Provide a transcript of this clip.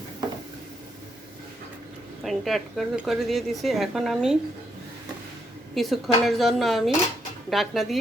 পানিটা অ্যাড করে দিয়ে দিছি। এখন আমি কিছুক্ষণের জন্য আমি ঢাকনা দিয়ে।